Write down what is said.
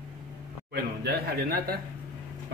Bueno, ya le salió nata.